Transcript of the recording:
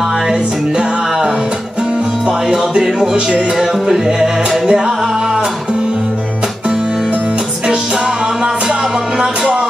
Земля, твое дремучее племя сбежала на запад на.